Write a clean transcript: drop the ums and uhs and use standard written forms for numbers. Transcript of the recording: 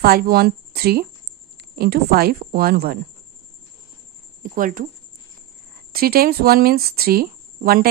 513 into 511 equal to 3 times 1 means 3, 1 times.